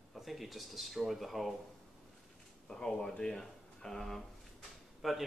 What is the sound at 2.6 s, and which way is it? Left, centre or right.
Speech, centre.